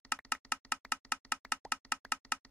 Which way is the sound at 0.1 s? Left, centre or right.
Left.